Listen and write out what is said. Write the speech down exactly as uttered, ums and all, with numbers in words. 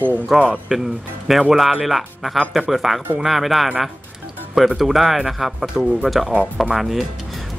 โปรงก็เป็นแนวโบราณเลยล่ะนะครับ แต่เปิดฝากระโปรงหน้าไม่ได้นะ เปิดประตูได้นะครับ ประตูก็จะออกประมาณนี้